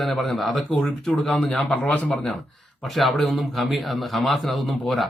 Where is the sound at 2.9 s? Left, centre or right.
Centre.